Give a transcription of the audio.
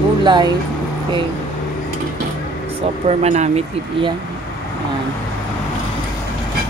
Gulay. Okay. Super manamit gid iya.